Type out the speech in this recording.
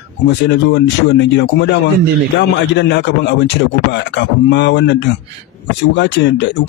Kuma sai na zo shi wannan gidan, kuma dama a gidan na aka ban abinci da guba kafin ma wannan ɗin. Sai wuƙa ce da.